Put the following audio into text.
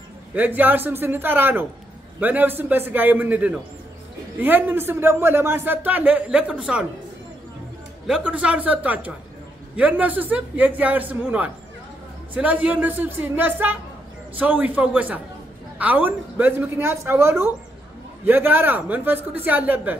የእግዚአብሔር ስም ስንጠራ ነው በነፍስም በስጋ የምንድነው። ይሄንን ስም ደግሞ ለማን ሰጥቷል? ለቅዱሳኑ ሰጥቷቸዋል። የእነሱ ስም የእግዚአብሔር ስም ሆኗል። ስለዚህ የእነሱ ስም ሲነሳ ሰው ይፈወሳል። አሁን በዚህ ምክንያት ጸበሉ የጋራ መንፈስ ቅዱስ ያለበት።